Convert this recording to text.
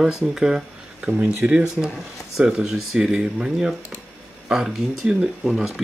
Красненькая, кому интересно, с этой же серии монет Аргентины у нас.